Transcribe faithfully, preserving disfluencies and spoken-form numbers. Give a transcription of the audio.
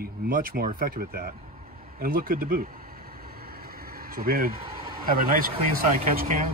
Much more effective at that and look good to boot. So we'll be able to have a nice clean side catch can.